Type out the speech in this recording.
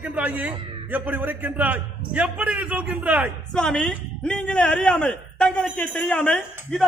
எப்படி உரைக்கின்றாய்? எப்படி நீ சொல்கின்றாய்? சுவாமி, நீங்களே அறியாமல் தங்களுக்கே தெரியாமல்.